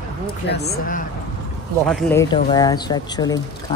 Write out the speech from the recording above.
भूख लगी है, बहुत लेट हो गया आज एक्चुअली।